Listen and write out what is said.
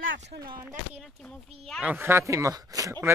Sono andati un attimo via. Un attimo.